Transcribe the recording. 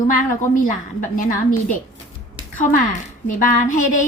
มากแล้วก็มีหลานแบบเนี้ยนะมีเด็ก เข้ามาในบ้านให้ได้